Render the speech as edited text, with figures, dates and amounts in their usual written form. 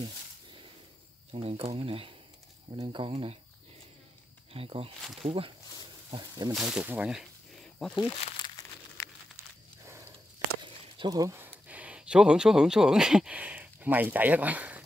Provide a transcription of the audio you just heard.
Trong này con nữa nè, bên đây con nữa nè, hai con, thúi quá. Thôi để mình thay chuột các bạn nha, quá thúi. Số hưởng, số hưởng, số hưởng, số hưởng. Mày chạy hả con?